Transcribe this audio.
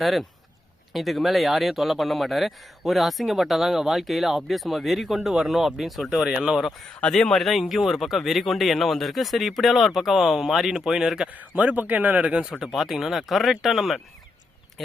இதுக்கு மேலே யாரையும் தொல்லை பண்ண மாட்டார். ஒரு அசிங்கப்பட்டதாங்க வாழ்க்கையில் அப்படியே சும்மா வெறி கொண்டு வரணும் அப்படின்னு சொல்லிட்டு ஒரு எண்ணம் வரும். அதே மாதிரி தான் இங்கேயும் ஒரு பக்கம் வெறி கொண்டு எண்ணம் வந்திருக்கு. சரி, இப்படியெல்லாம் ஒரு பக்கம் மாறின்னு போயின்னு இருக்க, மறுபக்கம் என்ன நடக்குன்னு சொல்லிட்டு பார்த்தீங்கன்னா கரெக்டாக நம்ம